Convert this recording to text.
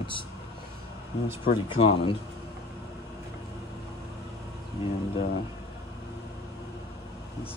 That's pretty common. And this